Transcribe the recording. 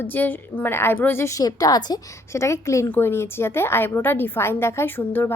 যে মানে আইব্রো যে শেপটা আছে সেটাকে ক্লিন করে নিয়েছি, যাতে আইব্রোটা ডিফাইন দেখায় সুন্দর।